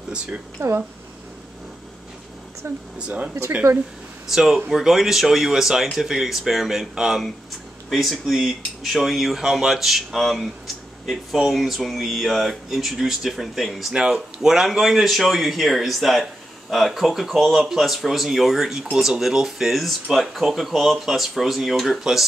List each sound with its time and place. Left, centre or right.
0.6 s speech: right
2.6 s speech: right
3.0 s speech: centre
4.3 s speech: centre